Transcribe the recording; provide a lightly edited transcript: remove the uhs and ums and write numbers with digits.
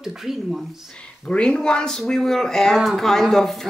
The green ones. Green ones we will add kind of.